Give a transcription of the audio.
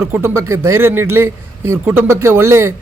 ಕುಟುಂಬಕ್ಕೆ ಧೈರ್ಯ ನೀಡಲಿ, ಇವ್ರ ಕುಟುಂಬಕ್ಕೆ ಒಳ್ಳೆ.